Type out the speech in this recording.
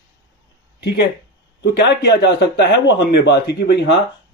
ठीक है, तो क्या किया जा सकता है वो हमने बात की कि भाई हाँ,